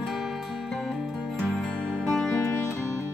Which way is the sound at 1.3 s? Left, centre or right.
Centre.